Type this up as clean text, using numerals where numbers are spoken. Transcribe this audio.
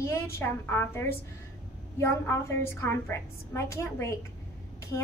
EHM Authors Young Authors Conference. My Can't Wait.